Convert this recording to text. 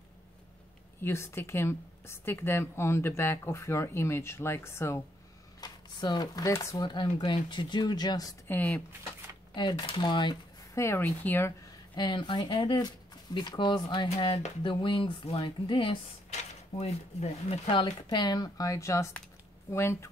You stick them on the back of your image like so. So that's what I'm going to do, just add my fairy here, and I added, because I had the wings like this with the metallic pen, I just went